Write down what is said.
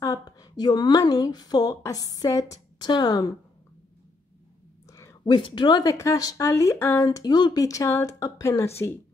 up your money for a set term. Withdraw the cash early and you'll be charged a penalty.